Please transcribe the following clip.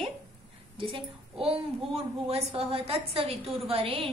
जैसे ओम भूर्भुवः स्वः तत्सवितुर्वरेण्यं।